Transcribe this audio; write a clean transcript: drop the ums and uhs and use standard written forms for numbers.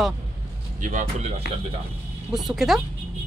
دي بقى كل الاشكال بتاعتها. بصوا كده.